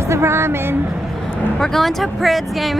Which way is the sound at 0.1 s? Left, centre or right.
Right.